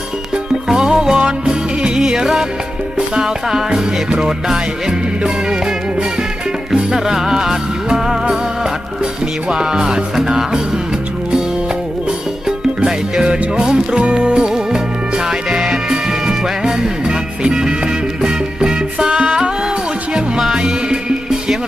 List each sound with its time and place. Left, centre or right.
0.7 s music: centre
9.5 s music: right
12.5 s music: right
20.6 s music: centre